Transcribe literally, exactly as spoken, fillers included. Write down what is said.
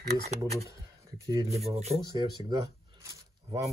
Если будут какие-либо вопросы, я всегда вам.